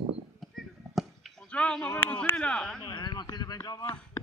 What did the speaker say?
Bon Jaume, ben Marcela! Marcela, ben Jaume.